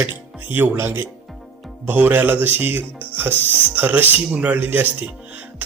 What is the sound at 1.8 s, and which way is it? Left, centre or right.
Speech, right.